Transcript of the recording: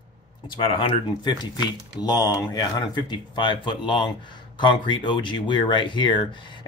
It's about 150 feet long, yeah, 155 foot long concrete ogee weir right here.